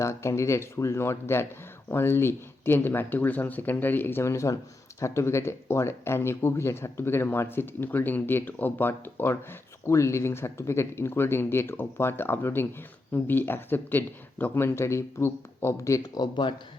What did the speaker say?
The candidate should note that only 10th matriculation secondary examination certificate or an equivalent certificate, marksheet including date of birth or school leaving certificate including date of birth uploading be accepted. Documentary proof of date of birth.